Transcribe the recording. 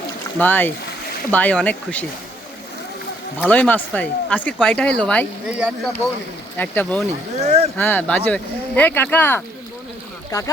ভাই ভাই অনেক খুশি, ভালোই মাছ পাই। আজকে কয়টা হইলো ভাই? একটা বৌনি। হ্যাঁ বাজে। এ কাকা, কাকা।